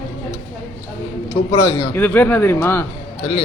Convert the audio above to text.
சூப்பராக இருக்குங்க. இது பேர் என்ன தெரியுமா? தெரியல.